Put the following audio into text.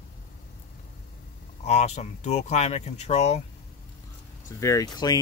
Awesome. Dual climate control. It's very clean.